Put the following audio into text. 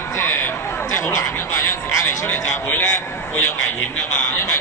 即係好難噶嘛。有陣時嗌嚟出嚟集會咧，會有危險噶嘛，因為。